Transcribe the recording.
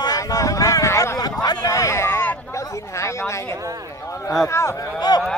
เจ้าถิ่นหายยังไงเนี่ย ครับ